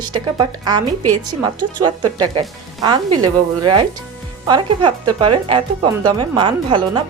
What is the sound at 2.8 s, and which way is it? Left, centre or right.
Speech, centre.